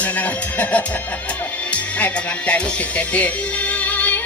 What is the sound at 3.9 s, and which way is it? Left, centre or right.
Music, centre.